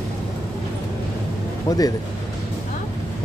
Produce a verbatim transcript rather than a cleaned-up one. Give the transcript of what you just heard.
خذي لك.